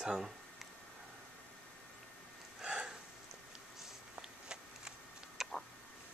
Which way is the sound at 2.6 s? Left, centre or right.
Centre.